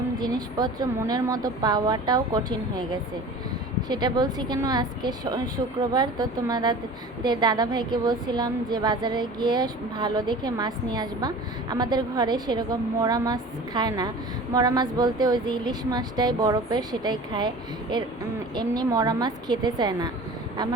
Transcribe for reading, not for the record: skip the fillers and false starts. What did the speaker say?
জিনিসপত্র মনের মতো পাওয়াটাও কঠিন হয়ে গেছে। সেটা বলছি কেন, আজকে শুক্রবার, তো তোমাদের দাদাভাইকে বলছিলাম যে বাজারে গিয়ে ভালো দেখে মাছ নিয়ে আসবা। আমাদের ঘরে সেরকম মরা মাছ খায় না। মরা মাছ বলতে ওই যে ইলিশ মাছটাই বরফের, সেটাই খায়। এর এমনি মরা মাছ খেতে চায় না। আমার।